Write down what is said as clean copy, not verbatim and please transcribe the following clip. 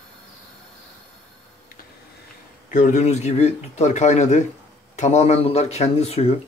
Gördüğünüz gibi dutlar kaynadı. Tamamen bunlar kendi suyu.